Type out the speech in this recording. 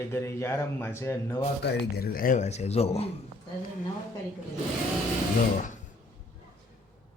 ઘરે આરામમાં છે, નવા કારીગર આવ્યા છે. જોવો. નવા કારીગર. જોવો.